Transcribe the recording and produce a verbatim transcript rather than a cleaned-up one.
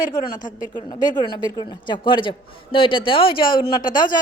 বের করো না, থাক, বের করো না, বের করো না, বের করো না, যাও ঘরে যাও। দাও এটা দাও, ওই যে ওড়নাটা দাও, যাও।